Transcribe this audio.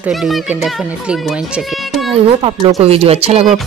तो you can definitely go and check it. I hope आप लोगों को वीडियो अच्छा लगा।